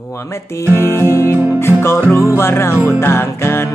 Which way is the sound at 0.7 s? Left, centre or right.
Left.